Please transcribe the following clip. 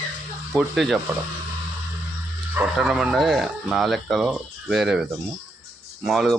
కొట్టి చెప్పడం. కొట్టడం అంటే నా లెక్కలో వేరే విధము. మామూలుగా.